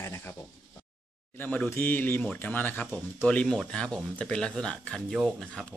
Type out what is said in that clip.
นะครับผม เรามาดูที่รีโมทกันมากนะครับผมตัวรีโมทนะครับผมจะเป็นลักษณะคันโยกนะครับผม